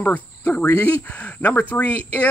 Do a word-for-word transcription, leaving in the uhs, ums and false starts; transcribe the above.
Number three. Number three is